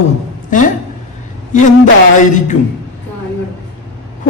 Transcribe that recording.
എന്തായിരിക്കും?